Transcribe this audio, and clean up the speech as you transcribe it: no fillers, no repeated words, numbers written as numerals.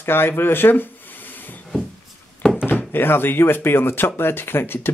Sky version. It has a USB on the top there to connect it to